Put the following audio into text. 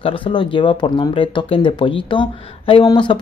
Buscárselo, lleva por nombre Token de Pollito. Ahí vamos a